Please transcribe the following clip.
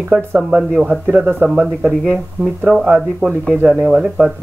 ನಿಕಟ್ ಸಂಬಂಧಿಯು, ಹತ್ತಿರದ ಸಂಬಂಧಿಕರಿಗೆ, ಮಿತ್ರವ್ ಆದಿ ಕೋ ಲಿಖೆ ಜಾನೆ ವಾಲೆ ಪತ್ರ.